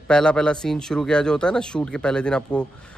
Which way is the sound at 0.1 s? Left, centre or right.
Centre.